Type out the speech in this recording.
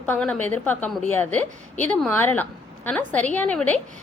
நம்ம எதிர்பார்க்க முடியாது, இது மாறலாம். ஆனால் சரியான விடை.